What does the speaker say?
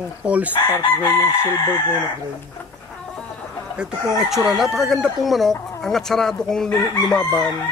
Polish Park Gray, yung silver gray na gray. Ito po ang itsura. Napakaganda pong manok. Angat sarado kong lumaban.